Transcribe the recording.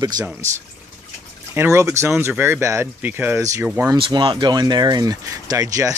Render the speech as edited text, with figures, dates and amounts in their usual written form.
Zones. Anaerobic zones are very bad because your worms will not go in there and digest.